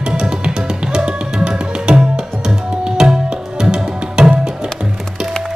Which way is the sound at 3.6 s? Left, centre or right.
Centre.